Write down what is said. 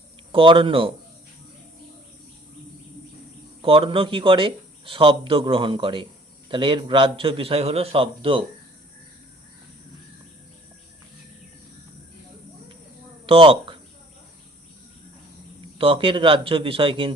কর্ণ, কর্ণ কি করে? শব্দ গ্রহণ করে। তাহলে এর গ্রাহ্য বিষয় হলো শব্দ। ত্বক, ত্বকের গ্রাহ্য বিষয় কিন্তু।